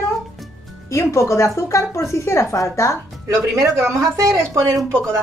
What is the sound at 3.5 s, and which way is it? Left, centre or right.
Speech, right.